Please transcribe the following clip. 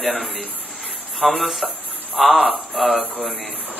जन्म ली। हम लोग कोने।